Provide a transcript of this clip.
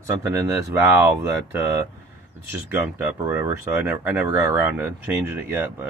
Something in this valve that it's just gunked up or whatever. So I never got around to changing it yet, but